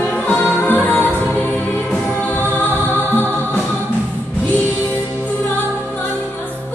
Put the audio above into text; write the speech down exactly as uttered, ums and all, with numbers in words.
알아주리라. 민들한.